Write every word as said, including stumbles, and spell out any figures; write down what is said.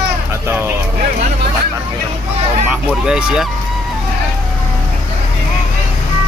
Atau tempat parkir Om Mahmud guys ya.